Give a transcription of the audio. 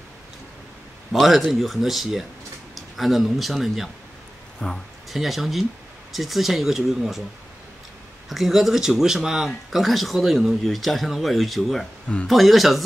茅台镇有很多企业按照浓香来酿，添加香精。这之前有个酒友跟我说，他跟哥这个酒为什么刚开始喝到有酱香的味儿，有酒味儿，放一个小时。